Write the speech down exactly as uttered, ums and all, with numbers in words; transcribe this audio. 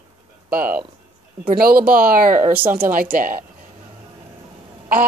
um, granola bar or something like that.